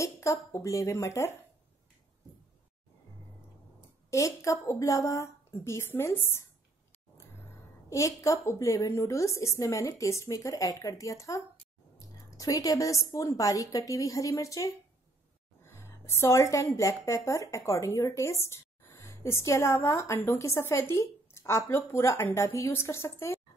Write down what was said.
1 cup उबले हुए मटर, 1 कप उबला हुआ beef mince, 1 cup उबले हुए नूडल्स, इसमें मैंने test maker add कर दिया था, 3 टेबलस्पून बारीक कटी हुई हरी मिर्चें, salt and black pepper according your taste। इसके अलावा अंडों की सफ़ेदी, आप लोग पूरा अंडा भी यूज़ कर सकते हैं।